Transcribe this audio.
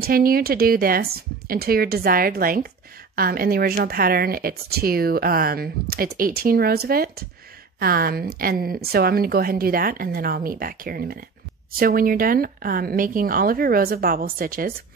Continue to do this until your desired length. In the original pattern, it's 18 rows of it. And so I'm going to go ahead and do that, and then I'll meet back here in a minute. So when you're done making all of your rows of bobble stitches,